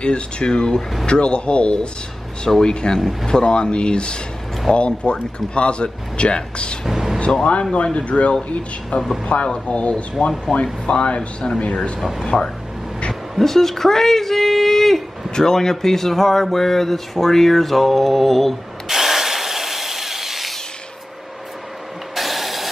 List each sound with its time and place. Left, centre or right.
0.0 s a woman's voice: left
3.0 s speech: centre
3.3 s speech: left
6.9 s speech: centre
7.7 s speech: left
12.0 s speech: centre
13.4 s a woman's voice: centre
18.9 s wood: centre
22.1 s ratchet: centre